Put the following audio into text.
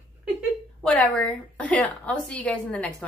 Whatever. I'll see you guys in the next one.